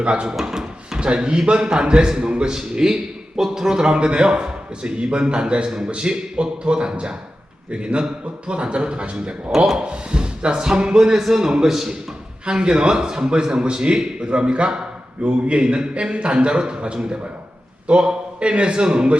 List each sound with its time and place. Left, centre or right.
0.0 s a man's voice: right
0.3 s drawer open or close: centre
0.9 s a man's voice: right
12.5 s a man's voice: right